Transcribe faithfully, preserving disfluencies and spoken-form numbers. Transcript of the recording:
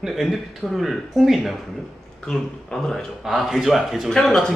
근데 엔디피터를 폼이 있나요, 그러면? 그걸 만들어야죠. 아, 개조, 아, 개조. 캐논 같은.